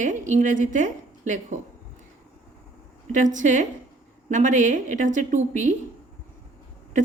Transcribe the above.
ইংরেজিতে লেখো। এটা হচ্ছে নাম্বার এ, এটা হচ্ছে টুপি। এটা।